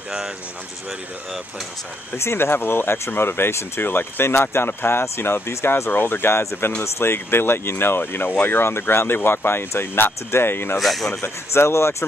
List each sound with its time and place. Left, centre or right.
2.1 s speech: left
5.9 s speech: left
10.8 s speech: centre
11.2 s speech: left